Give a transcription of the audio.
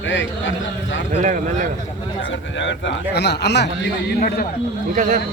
మెల్లగా మెల్లగా. అన్న అన్న. ఇంకా సార్.